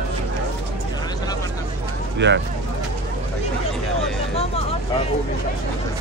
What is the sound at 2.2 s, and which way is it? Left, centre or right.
Speech, right.